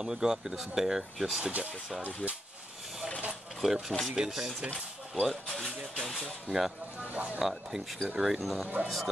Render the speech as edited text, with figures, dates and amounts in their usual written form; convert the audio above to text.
I'm gonna go after this bear just to get this out of here. Clear up some space. Did you get Prancer? What? Did you get Prancer? No. I pinched it right in the stomach.